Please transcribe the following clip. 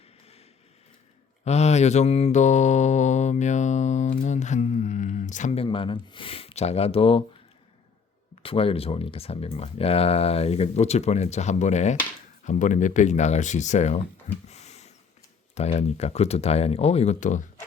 아, 요 정도면은 한 300만 원. 작아도 투과율이 좋으니까 300만. 야, 이거 놓칠 뻔했죠. 한 번에 몇백이 나갈 수 있어요. 다이아니까. 그것도 다이아니. 이것도.